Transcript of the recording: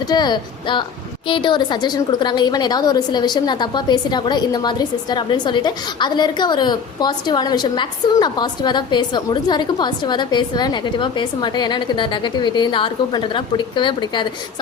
கேட்டு ஒரு சஜஷன் கொடுக்குறாங்க. ஈவன் ஏதாவது ஒரு சில விஷயம் நான் தப்பாக பேசிட்டா கூட இந்த மாதிரி சிஸ்டர் அப்படின்னு சொல்லிட்டு அதில் இருக்க ஒரு பாசிட்டிவான விஷயம், மேக்ஸிமம் நான் பாசிட்டிவாக தான் பேசுவேன். முடிஞ்ச வரைக்கும் பாசிட்டிவாக தான் பேசுவேன், நெகட்டிவாக பேச மாட்டேன். ஏன்னா எனக்கு இந்த நெகட்டிவிட்டி, இந்த ஆர்கியூ பண்ணுறதுலாம் பிடிக்கவே பிடிக்காது. ஸோ.